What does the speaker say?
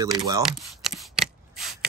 Really well.